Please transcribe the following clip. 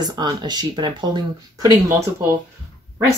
On a sheet, but I'm putting multiple